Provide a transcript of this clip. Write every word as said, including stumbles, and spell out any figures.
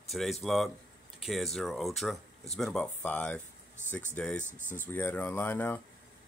Today's vlog, the K S zero Ultra. It's been about five, six days since we had it online now.